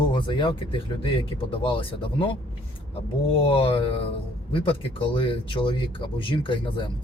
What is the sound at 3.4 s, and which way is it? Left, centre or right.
Speech, left.